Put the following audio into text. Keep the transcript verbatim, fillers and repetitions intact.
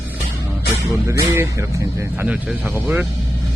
어, 그 직원들이 이렇게 이제 단열재 작업을.